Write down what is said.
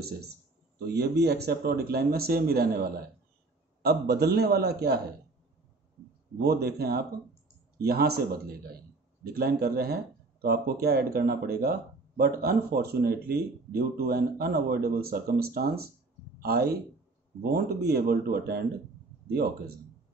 तो ये भी एक्सेप्ट और डिक्लाइन में सेम ही रहने वाला है। अब बदलने वाला क्या है वो देखें आप, यहाँ से बदलेगा। ये डिक्लाइन कर रहे हैं तो आपको क्या ऐड करना पड़ेगा, but unfortunately due to an unavoidable circumstance I won't be able to attend the occasion.